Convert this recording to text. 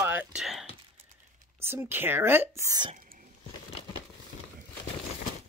Got some carrots.